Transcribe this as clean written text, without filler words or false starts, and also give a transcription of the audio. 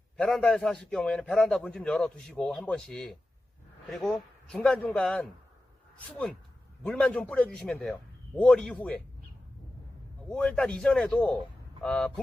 베란다에서 하실 경우에는 베란다 문 좀 열어 두시고 한 번씩, 그리고 중간중간 수분, 물만 좀 뿌려 주시면 돼요. 5월 이후에, 5월달 이전에도.